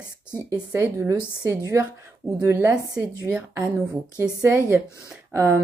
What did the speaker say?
qui essaye de le séduire ou de la séduire à nouveau, qui essaye